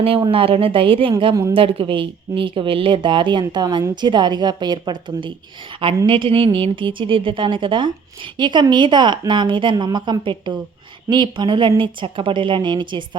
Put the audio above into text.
ఉన్నారని ధైర్యంగా ముందడుగు వేయి. నీకు వెళ్ళే దారి అంతా మంచి దారిగా ఏర్పడుతుంది. అన్నిటినీ నేను తీర్చిదిద్దుతాను కదా. ఇక మీద నా మీద నమ్మకం పెట్టు. నీ పనులన్నీ చక్కబడేలా నేను చేస్తాను.